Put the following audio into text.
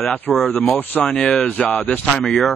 That's where the most sun is this time of year.